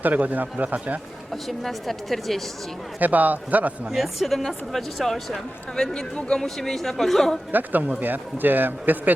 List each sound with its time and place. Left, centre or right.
0.0 s speech: right
1.3 s speech: centre
3.0 s speech: right
3.8 s speech: centre
6.1 s speech: left
6.4 s speech: centre
7.5 s speech: right